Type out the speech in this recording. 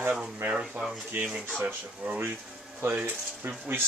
Have a marathon gaming session where we play, we